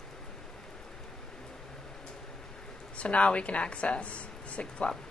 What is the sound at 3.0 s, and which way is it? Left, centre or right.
A woman's voice, left.